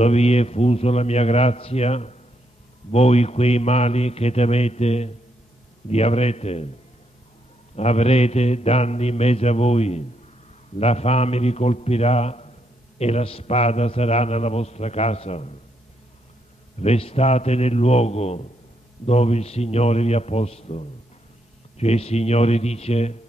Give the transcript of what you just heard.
Vi è fuso la mia grazia, voi quei mali che temete li avrete. Avrete danni in mezzo a voi, la fame vi colpirà e la spada sarà nella vostra casa. Restate nel luogo dove il Signore vi ha posto. Cioè il Signore dice: